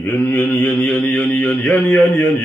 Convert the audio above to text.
Yen yen yen yen yen yen yen yen.